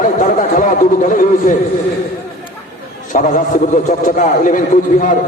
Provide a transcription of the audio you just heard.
অনেক তারকা খেলোয়াড় দুটো দলেই রয়েছে। সাদা জার্সি বিরুদ্ধে চকচকা 11 কুচবিহার।